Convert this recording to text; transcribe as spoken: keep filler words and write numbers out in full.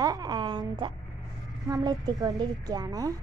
And നമ്മൾ എത്തിക്കൊണ്ടിരിക്കുകയാണ്.